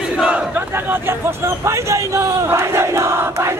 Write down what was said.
जनताको अधिकार खोस्न पाइँदैन।